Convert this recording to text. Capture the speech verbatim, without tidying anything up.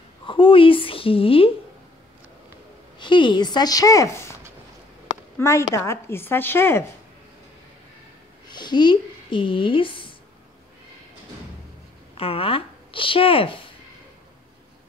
Who is he? He is a chef. My dad is a chef. He is a chef.